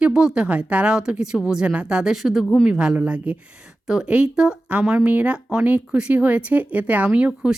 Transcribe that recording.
বলতে হয়, তারা অত কিছু বোঝে না, তাদের শুধু ঘুমই ভালো লাগে। তো এই তো আমার মেয়েরা অনেক খুশি হয়েছে, এতে আমিও খুশি।